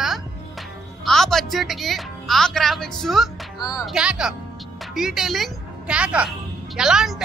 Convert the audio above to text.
ఆ బడ్జెట్ కి ఆ గ్రాఫిక్స్ కేక, డీటెయిలింగ్ కేక. ఎలా అంటే.